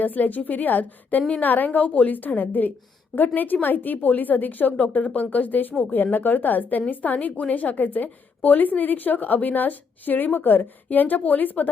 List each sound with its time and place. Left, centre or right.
0.0 s a woman's voice: left